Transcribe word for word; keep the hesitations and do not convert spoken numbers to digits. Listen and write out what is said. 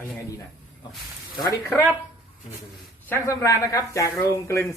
เอายังไงดีนะอ๋อสวัสดีครับ ช่างสำราญนะครับ จากโรงกลึง